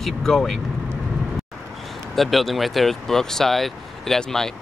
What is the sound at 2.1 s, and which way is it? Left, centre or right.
Speech, centre.